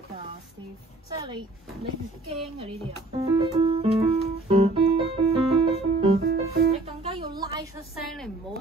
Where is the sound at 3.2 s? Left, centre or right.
Centre.